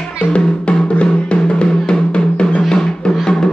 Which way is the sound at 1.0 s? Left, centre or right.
Left.